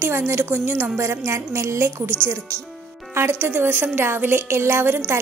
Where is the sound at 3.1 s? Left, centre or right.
Right.